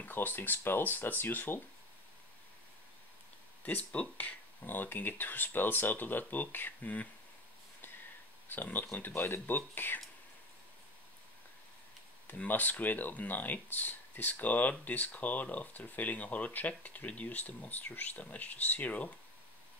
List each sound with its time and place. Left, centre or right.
0.0 s speech: left
3.6 s speech: left
8.5 s speech: left
12.3 s speech: left